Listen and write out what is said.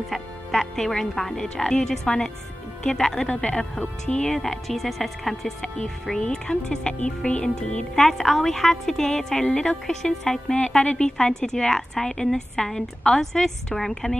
That they were in bondage of. I do just want to give that little bit of hope to you that Jesus has come to set you free. Come to set you free indeed. That's all we have today. It's our little Christian segment. Thought it'd be fun to do it outside in the sun. There's also a storm coming.